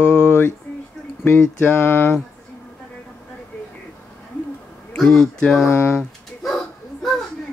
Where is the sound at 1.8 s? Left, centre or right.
Left.